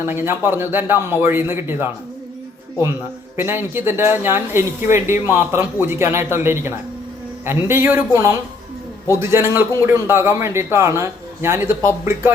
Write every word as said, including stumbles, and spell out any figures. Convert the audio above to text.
ഞാൻ പറഞ്ഞു, ഇത് എന്റെ അമ്മ വഴിയിൽ നിന്ന് കിട്ടിയതാണ് ഒന്ന്. പിന്നെ എനിക്കിതിന്റെ ഞാൻ എനിക്ക് വേണ്ടി മാത്രം പൂജിക്കാനായിട്ടല്ല ഇരിക്കണേ. എന്റെ ഈ ഒരു ഗുണം പൊതുജനങ്ങൾക്കും കൂടി ഉണ്ടാകാൻ വേണ്ടിയിട്ടാണ് ഞാനിത് പബ്ലിക്കായി.